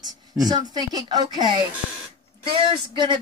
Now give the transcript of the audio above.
So I'm thinking, okay, there's going to